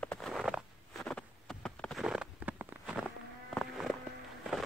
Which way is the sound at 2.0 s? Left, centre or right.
Centre.